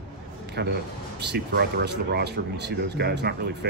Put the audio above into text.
Kind of seep throughout the rest of the roster when you see those guys not really